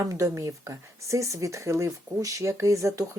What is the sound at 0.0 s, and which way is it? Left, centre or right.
Speech, right.